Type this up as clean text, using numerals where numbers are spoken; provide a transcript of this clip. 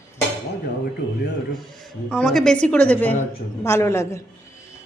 বাবা, যাও একটু হলে একটু। আমাকে বেশি করে দেবে, ভালো লাগে।